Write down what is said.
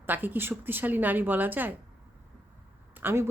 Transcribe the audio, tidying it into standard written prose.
তাকে কি শক্তিশালী নারী বলা যায়? আমি।